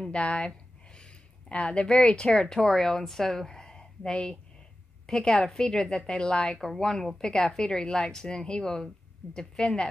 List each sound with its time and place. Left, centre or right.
0.1 s a woman's voice: centre
1.5 s a woman's voice: centre